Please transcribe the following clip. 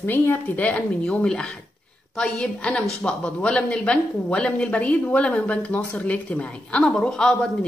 ابتداء من يوم الأحد. طيب أنا مش بقبض ولا من البنك ولا من البريد ولا من بنك ناصر الاجتماعي، أنا بروح أقبض من